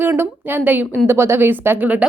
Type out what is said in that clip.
വീണ്ടും ഞാൻ എന്ത് ചെയ്യും, ഇതുപോലത്തെ ഫേസ് പാക്കുകളിട്ടാൽ.